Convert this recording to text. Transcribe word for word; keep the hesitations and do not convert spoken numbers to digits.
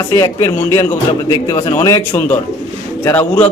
আছে এক পেয়ার মুন্ডিয়ান কবুতর, আপনি দেখতে পাচ্ছেন অনেক সুন্দর। যারা উড়া।